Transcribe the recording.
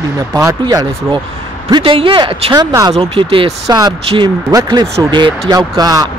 အနေနဲ့ဘာတွေ့ရလဲဆိုတော့ ဗြိတိန်ရဲ့အချမ်းသာဆုံးဖြစ်တဲ့ Sir Jim Ratcliffe ဆိုတဲ့တယောက်က